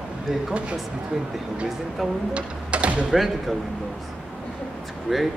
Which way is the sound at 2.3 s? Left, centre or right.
Right.